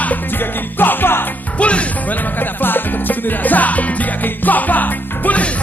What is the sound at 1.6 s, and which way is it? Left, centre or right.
Music, left.